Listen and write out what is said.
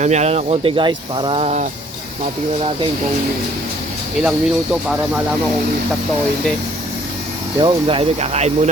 Mamaya lang ng konti guys para matingnan natin kung ilang minuto para malaman kung insakto o hindi. Yo, driver, kakain muna.